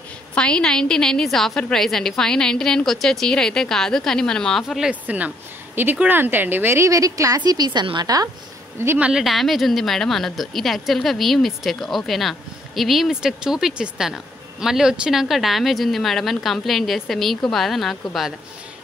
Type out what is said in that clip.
599 is offer price అండి. 599కి వచ్చే చీర అయితే కాదు, కానీ మనం ఆఫర్లో ఇస్తున్నాం. ఇది కూడా అంతే అండి, very very classy piece అనమాట. ఇది మళ్ళీ డ్యామేజ్ ఉంది మేడం అనొద్దు, ఇది యాక్చువల్గా వీవ్ మిస్టేక్, ఓకేనా? ఈ వీవ్ మిస్టేక్ చూపించిస్తాను, మళ్ళీ వచ్చినాక డ్యామేజ్ ఉంది మేడం అని కంప్లైంట్ చేస్తే మీకు బాధ, నాకు బాధ.